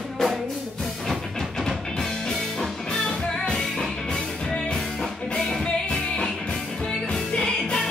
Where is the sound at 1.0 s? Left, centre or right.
Centre.